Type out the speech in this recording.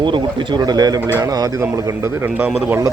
100 കുട്ടിച്ചൂരയുടെ ലേലം വിളിയാണ് ആദ്യം നമ്മൾ കണ്ടത്. രണ്ടാമത് വള്ള.